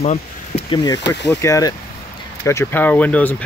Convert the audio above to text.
Month. Giving you a quick look at it. Got your power windows and